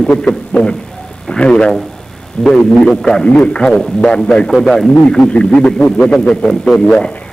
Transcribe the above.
ก็จะเปิด ให้เรา ได้มีโอกาสเลือกเข้าบานใดก็ได้นี่คือสิ่งที่ได้พูดไว้ตั้งแต่ตอนต้นว่า